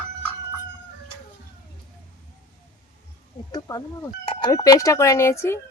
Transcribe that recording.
একটু পাতলা। আমি পেস্টটা করে নিয়েছি।